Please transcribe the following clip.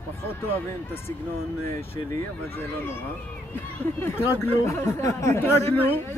פחות אוהבים את הסגנון שלי, אבל זה לא נורא. תתרגלו, תתרגלו.